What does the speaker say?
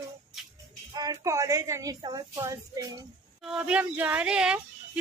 Our college and it's our first day. तो अभी हम जा रहे हैं।